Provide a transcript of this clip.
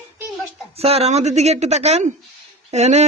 Sir, আমাদের দিকে একটু তাকান। এনে।